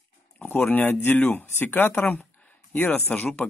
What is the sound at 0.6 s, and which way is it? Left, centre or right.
Speech, left.